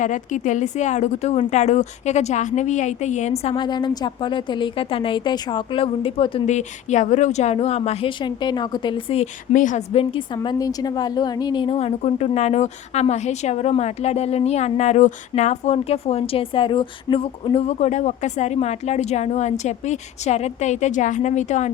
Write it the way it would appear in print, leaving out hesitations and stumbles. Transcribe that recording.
శరత్కి తెలిసే అడుగుతూ ఉంటాడు. ఇక జాహ్నవి అయితే ఏం సమాధానం చెప్పాలో తెలియక తనైతే షాక్లో ఉండిపోతుంది. ఎవరు జాను ఆ మహేష్ అంటే నాకు తెలిసి మీ హస్బెండ్కి సంబంధించిన వాళ్ళు అని నేను అనుకుంటున్నాను. ఆ మహేష్ ఎవరో మాట్లాడాలని అన్నారు, నా ఫోన్కే ఫోన్ చేశారు. నువ్వు కూడా ఒక్కసారి మాట్లాడు జాను అని చెప్పి శరత్ అయితే జాహ్నవితో.